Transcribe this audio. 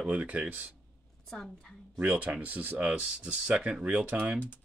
Really the case? Sometimes. Real time. This is the second real time.